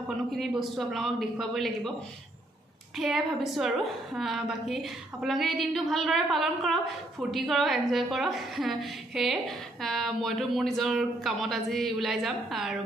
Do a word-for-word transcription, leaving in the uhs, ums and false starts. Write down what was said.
সকলোখিনি বস্তু আপোনালোকক দেখুৱাবই লাগিব, সেয়াই ভাবিছোঁ। আৰু বাকী আপোনালোকে এই দিনটো ভালদৰে পালন কৰক, ফূৰ্তি কৰক, এনজয় কৰক। সেয়ে মইতো মোৰ নিজৰ কামত আজি ওলাই যাম আৰু।